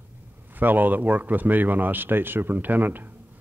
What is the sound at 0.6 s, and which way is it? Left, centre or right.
Speech, right.